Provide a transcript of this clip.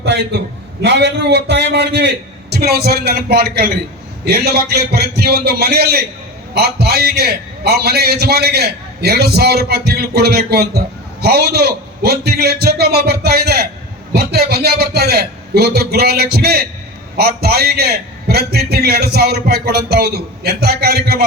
ಇತ್ತು. ನಾವೆಲ್ಲರೂ ಒತ್ತಾಯ ಮಾಡಿದೀವಿ. ಒಂದ್ಸರಿ ನೆನಪು ಮಾಡ್ಕೊಳ್ರಿ, ಹೆಣ್ಣು ಮಕ್ಕಳಿಗೆ ಪ್ರತಿಯೊಂದು ಮನೆಯಲ್ಲಿ ಆ ತಾಯಿಗೆ, ಆ ಮನೆ ಯಜಮಾನಿಗೆ 2000 ರೂಪಾಯಿ ತಿಂಗಳು ಕೊಡಬೇಕು ಅಂತ. ಹೌದು, ಒಂದ್ ತಿಂಗಳು ಹೆಚ್ಚು ಕಮ್ಮಿ ಬರ್ತಾ ಇದೆ, ಮತ್ತೆ ಬಂದೇ ಬರ್ತಾ ಇದೆ. ಇವತ್ತು ಗೃಹಲಕ್ಷ್ಮಿ ಆ ತಾಯಿಗೆ ಪ್ರತಿ ತಿಂಗಳು 2000 ರೂಪಾಯಿ ಕೊಡಂತ ಹೌದು. ಎಂತ ಕಾರ್ಯಕ್ರಮ.